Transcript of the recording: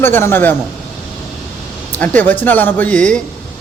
అన్నావేమో. అంటే వచనాలు అనబోయి.